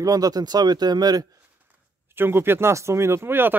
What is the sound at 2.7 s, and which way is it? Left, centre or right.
Speech, right.